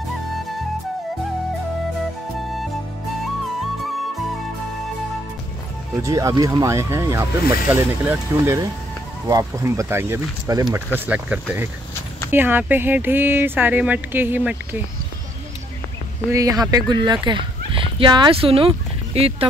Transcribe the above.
तो जी अभी हम आए हैं यहाँ पे मटका लेने के लिए, और क्यों ले रहे हैं वो आपको हम बताएंगे। अभी पहले मटका सेलेक्ट करते हैं एक। यहाँ पे है ढेर सारे मटके ही मटके, पूरे यहाँ पे गुल्लक है। यार सुनो, इतना